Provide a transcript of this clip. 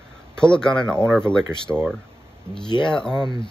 Pull a gun on the owner of a liquor store. Yeah,